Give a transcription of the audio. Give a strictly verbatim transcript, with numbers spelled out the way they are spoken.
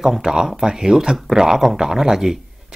Con trỏ và hiểu thật rõ con trỏ nó là gì.